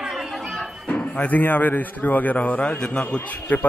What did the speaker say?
I think यहाँ पे registry वगैरह हो रहा है, जितना कुछ पेपर।